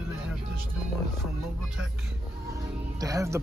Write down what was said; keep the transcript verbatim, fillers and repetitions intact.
They have this new one from Robotech. They have the